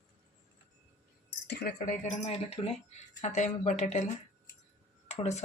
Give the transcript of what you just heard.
तिकडे कढाई गरम व्हायला ठेवलं आहे. आता मी बटाट्याला थोडंसं.